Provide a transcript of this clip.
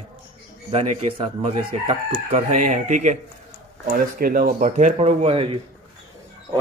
दाने के साथ मज़े से टक टुक कर रहे हैं, ठीक है। और इसके अलावा बटेर पड़ा हुआ है जी।